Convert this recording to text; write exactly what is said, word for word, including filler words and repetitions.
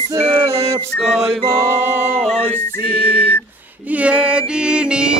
Srpskoj vojsci jedini.